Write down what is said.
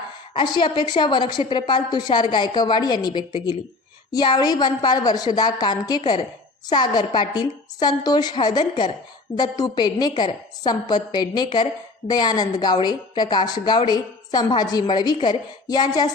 अशी अपेक्षा वनक्षेत्रपाल तुषार गायकवाड यांनी व्यक्त केली. यावेळी वनपाल वर्षदा कानकेकर, सागर पाटील, संतोष हळदणकर, दत्तू पेडणेकर, संपत पेडणेकर, दयानंद गावडे, प्रकाश गावडे, संभाजी मळवीकर यांच्या.